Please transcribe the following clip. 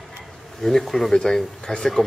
유니클로 매장인 갈색.